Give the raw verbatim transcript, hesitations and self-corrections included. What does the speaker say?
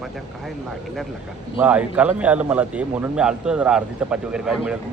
चपात्या काय लाटल्यात का? मग ऐकायला मिळालं मला ते, म्हणून मी आलतो जरा अर्धी चपाती वगैरे काय मिळेल.